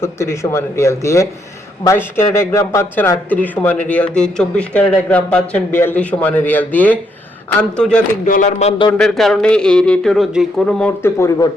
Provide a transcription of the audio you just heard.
36 Omani Real দিয়ে, 22 carat 1 গ্রাম পাচ্ছেন 38 Omani Real দিয়ে, 24 ক্যারেট 1 গ্রাম পাচ্ছেন 42 ওমানি রিয়াল দিয়ে। আন্তর্জাতিক ডলার মানদণ্ডের কারণে এই রেটেরও যে কোনো মুহূর্তে পরিবর্তন।